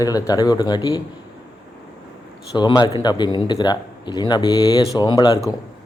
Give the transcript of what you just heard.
தடவி விட்டுங்காட்டி சுகமாக இருக்குன்ட்டு அப்படியே நின்றுக்கிறா. இல்லைன்னா அப்படியே சோம்பலாக இருக்கும்.